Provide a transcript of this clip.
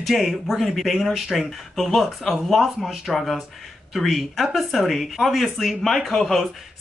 Today, we're going to be banging our string the looks of Las Mas Dragas 3, episode 8. Obviously, my co-host,